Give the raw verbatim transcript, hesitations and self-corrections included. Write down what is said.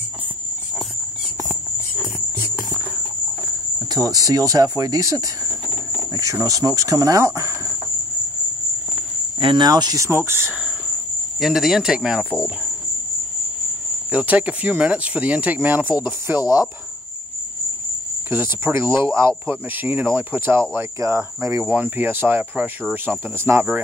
Until it seals halfway decent. Make sure no smoke's coming out. And now she smokes into the intake manifold. It'll take a few minutes for the intake manifold to fill up because it's a pretty low output machine. It only puts out like uh, maybe one P S I of pressure or something. It's not very